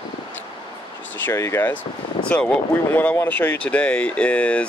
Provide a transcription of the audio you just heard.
Just to show you guys. So what I want to show you today is